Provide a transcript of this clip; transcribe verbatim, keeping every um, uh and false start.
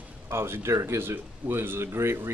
Obviously, Derek is a, Williams is a great.